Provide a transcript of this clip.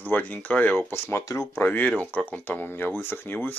Два денька я его посмотрю, проверю, как он там у меня высох, не высох.